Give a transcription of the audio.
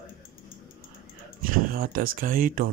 What is going on?